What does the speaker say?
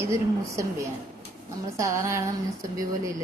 ഇതൊരു മുസമ്പിയാണ്. നമ്മൾ സാധാരണ കാണുന്ന മുസമ്പി പോലെ ഇല്ല.